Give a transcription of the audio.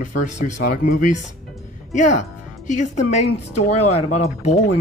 The first two Sonic movies? Yeah, he gets the main storyline about a bowling